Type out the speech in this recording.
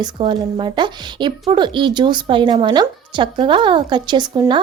వేసుకోవాలన్నమాట. ఇప్పుడు ఈ జ్యూస్ పైన మనం చక్కగా కట్ చేసుకున్న